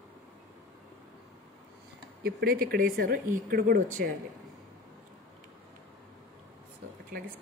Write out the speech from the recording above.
ఎప్పుడైతే ఇక్కడ వేసారో ఇక్కడ కూడా వచ్చేయాలి. సో అట్లాగే.